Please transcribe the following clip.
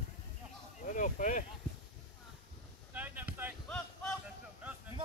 Let op, hè.